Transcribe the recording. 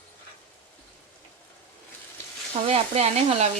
હવે આપણે આને હલાવી.